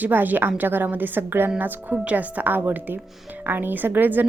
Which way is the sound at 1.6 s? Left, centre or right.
Right.